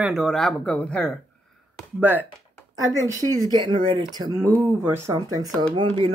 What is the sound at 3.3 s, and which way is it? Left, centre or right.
Speech, centre.